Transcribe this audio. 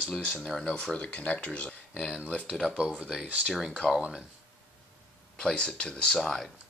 Loose and there are no further connectors, and lift it up over the steering column and place it to the side.